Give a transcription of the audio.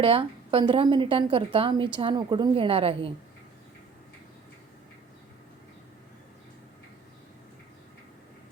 15 मिनिटांकरता मी छान उकडून घेणार आहे.